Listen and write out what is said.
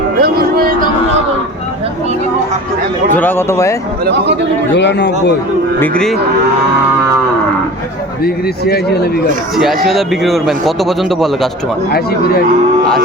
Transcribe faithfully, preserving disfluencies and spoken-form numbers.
জোড়া কত ভাই? জোড়া নব্বই। বিক্রি? বিক্রি ছিয়াশি হলে বিক্রি। ছিয়াশি হলে বিক্রি করবেন। কত পর্যন্ত বলে কাস্টমার? আশি বিরাশি।